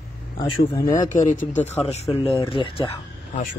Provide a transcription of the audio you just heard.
أشوف هنا كاري تبدا تخرج في الريح تاعها. أشوف.